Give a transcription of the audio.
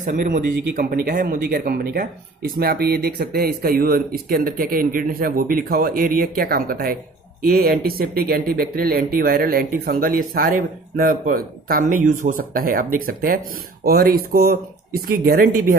समीर मोदी जी की कंपनी का है, मोदी केयर कंपनी का। इसमें आप ये देख सकते हैं इसका इसके अंदर क्या क्या इंग्रेडिएंट्स है वो भी लिखा हुआ है। ये क्या काम करता है, ये antiseptic, antibacterial, antiviral, antifungal, ये सारे काम में यूज हो सकता है, आप देख सकते हैं। और इसकी गारंटी भी है।